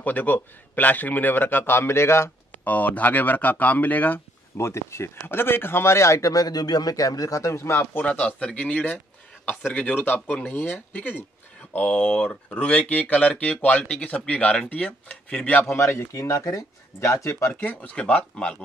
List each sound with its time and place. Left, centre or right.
0.0 s speech: left
2.5 s speech: left
4.6 s speech: left
8.1 s speech: centre
15.7 s speech: left
17.5 s speech: left